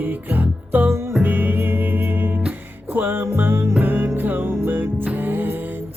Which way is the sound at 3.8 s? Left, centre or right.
Right.